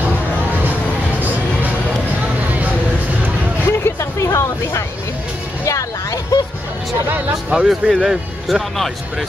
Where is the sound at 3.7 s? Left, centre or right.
Left.